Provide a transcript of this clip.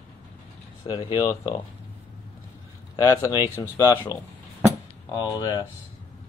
Instead of helical. That's what makes them special. All this.